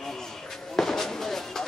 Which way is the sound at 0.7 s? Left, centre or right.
Centre.